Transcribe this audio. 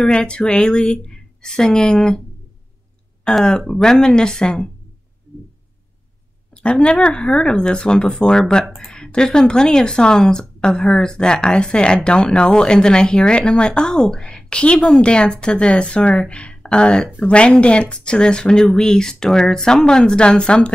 React to Ailee singing Reminiscing. I've never heard of this one before, but there's been plenty of songs of hers that I say I don't know, and then I hear it and I'm like, oh, Kibum danced to this, or Ren danced to this from New East, or someone's done something.